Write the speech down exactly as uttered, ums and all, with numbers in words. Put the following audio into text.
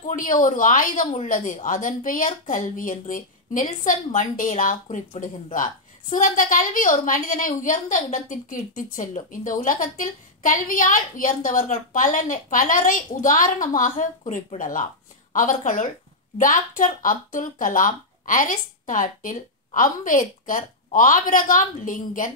கூடிய ஒரு ஆயுதம் உள்ளது, அதன் பெயர் கல்வி என்று நெல்சன் மண்டேலா குறிப்பிடுகின்றார். சிறந்த கல்வி ஒரு மனிதனை உயர்ந்த இடத்திற்கு இட்டுச் செல்லும். இந்த உலகத்தில் கல்வியால் உயர்ந்தவர்கள் பல பலரை உதாரணமாக குறிப்பிடலாம். அவர்களுள் doctor Abdul Kalam, Aristotle, Ambedkar, Abraham Lincoln.